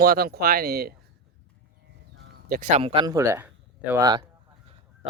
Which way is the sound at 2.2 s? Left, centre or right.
Right.